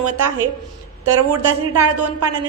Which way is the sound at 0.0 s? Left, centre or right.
Right.